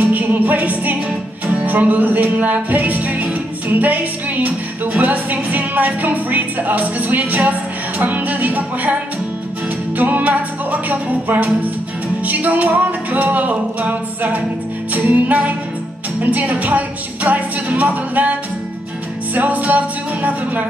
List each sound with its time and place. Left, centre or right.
0.0 s music: right